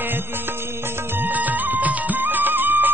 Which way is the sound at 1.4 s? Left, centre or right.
Right.